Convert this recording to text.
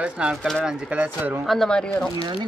4 colour 5 colours வரும். அந்த மாதிரி வரும். இது வந்து.